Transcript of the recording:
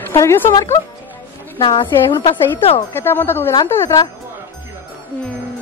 ¿Estás nervioso, Marco? No, si es un paseíto. ¿Qué te monta tú, delante o detrás?